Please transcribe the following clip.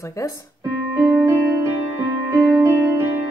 Like this.